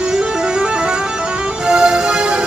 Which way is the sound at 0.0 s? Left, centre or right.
Centre.